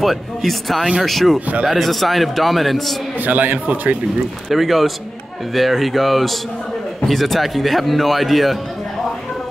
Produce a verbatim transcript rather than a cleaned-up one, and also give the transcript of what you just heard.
Foot. He's tying her shoe. That is a sign of dominance. Shall I infiltrate the group? There he goes. There he goes. He's attacking. They have no idea.